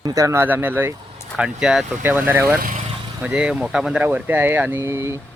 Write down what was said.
मित्रांनो, आज आम्ही आलोय खांडच्या छोट्या बंधाऱ्यावर, म्हणजे मोठा बंधारा वरती आहे आणि.